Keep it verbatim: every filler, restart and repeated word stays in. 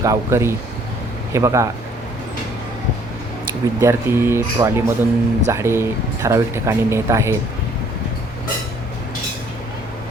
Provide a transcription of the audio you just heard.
गावकरी. हे बघा, विद्यार्थी ट्रॉलीमधून झाडे ठराविक ठिकाणी नेत आहेत.